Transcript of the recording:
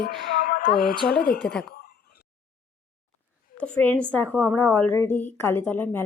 তো চলো দেখতে থাকো। তো ফ্রেন্ডস দেখো, আমরা অলরেডি কালীতলা মেলা।